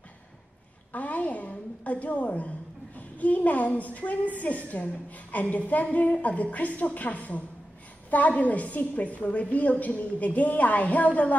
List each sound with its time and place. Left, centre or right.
0.9 s a woman's voice: left